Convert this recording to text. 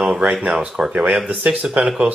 Right now, Scorpio. We have the Six of Pentacles.